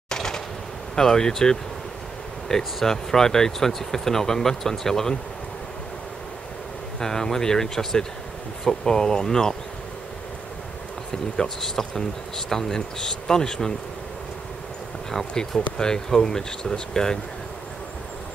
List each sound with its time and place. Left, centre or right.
0.1 s a sound: centre
0.9 s speech: centre
7.0 s speech: centre
11.3 s speech: centre
15.0 s speech: centre